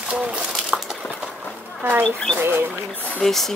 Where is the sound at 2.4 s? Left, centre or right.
Right.